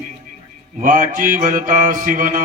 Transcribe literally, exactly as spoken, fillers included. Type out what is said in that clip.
वाची वदता शिवना.